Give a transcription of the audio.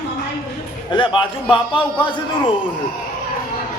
એટલે બાજુ બાપા ઊભા છે તો રોવું છે.